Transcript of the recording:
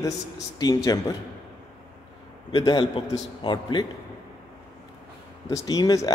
This steam chamber with the help of this hot plate. The steam is